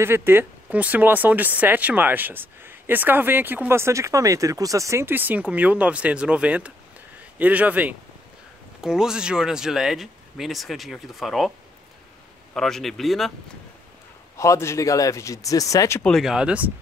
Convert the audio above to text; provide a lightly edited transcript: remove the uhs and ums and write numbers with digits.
CVT com simulação de 7 marchas. Esse carro vem aqui com bastante equipamento, ele custa 105.990. Ele já vem com luzes diurnas de LED, bem nesse cantinho aqui do farol, farol de neblina, roda de liga leve de 17 polegadas.